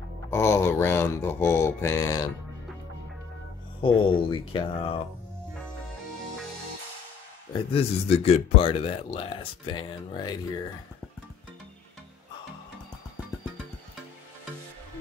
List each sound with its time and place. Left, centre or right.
0.3 s mantra: centre
3.8 s speech: left
7.7 s speech: left